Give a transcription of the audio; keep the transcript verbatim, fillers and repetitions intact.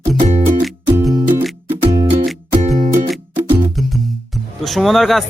তো সুমনার কাছ।